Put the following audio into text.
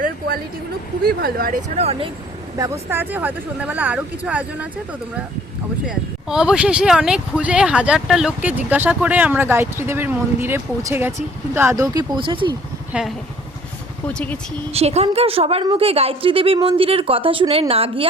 কোয়ালিটিগুলো খুবই ভালো। আর এছাড়া অনেক ব্যবস্থা আছে, হয়তো সন্ধ্যাবেলা আরও কিছু আয়োজন আছে, তো তোমরা অবশ্যই আসবে। অবশেষে অনেক খুঁজে হাজারটা লোককে জিজ্ঞাসা করে আমরা গায়ত্রী দেবীর মন্দিরে পৌঁছে গেছি। কিন্তু আদৌ কি পৌঁছেছি? হ্যাঁ হ্যাঁ, পৌঁছে গেছি। সেখানকার সবার মুখে গায়ত্রী দেবী মন্দিরের কথা শুনে না গিয়ে।